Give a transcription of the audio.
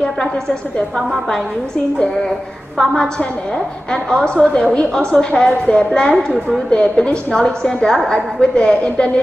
Practices with the farmer by using the farmer channel, and also we also have the plan to do the village knowledge center with the international.